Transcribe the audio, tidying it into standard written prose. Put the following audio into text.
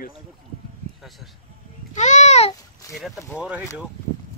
এটা তো ভোর হইলো।